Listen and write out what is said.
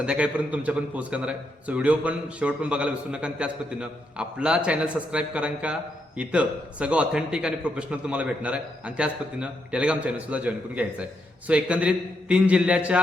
संध्याकाळीपर्यंत तुमच्यापर्यंत पोहोच करणार आहे. सो व्हिडिओ पण शेवट पण बघायला विसरू नका आणि त्याच पद्धतीनं आपला चॅनल सबस्क्राईब करा का इथं सगळं ऑथेंटिक आणि प्रोफेशनल तुम्हाला भेटणार आहे आणि त्याच पद्धतीनं टेलिग्राम चॅनल सुद्धा जॉईन करून घ्यायचं आहे. सो एकंदरीत तीन जिल्ह्याच्या.